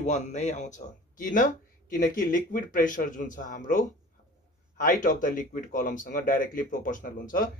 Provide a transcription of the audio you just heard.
1 नै आउँछ। किन? किनकि लिक्विड प्रेसर जुन छ हाम्रो, height of the liquid कलमसँग directly proportional हुन्छ।